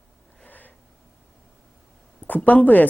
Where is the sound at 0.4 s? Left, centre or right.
Left.